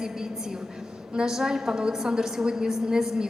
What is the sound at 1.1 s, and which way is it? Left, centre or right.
A woman's voice, centre.